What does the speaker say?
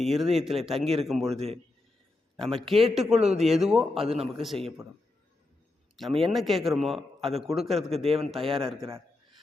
இருதயத்தில் தங்கி இருக்கும் பொழுது நம்ம கேட்டுக்கொள்வது எதுவோ அது நமக்கு செய்யப்படும். நம்ம என்ன கேட்குறோமோ அதை கொடுக்கறதுக்கு தேவன் தயாராக இருக்கிறார்.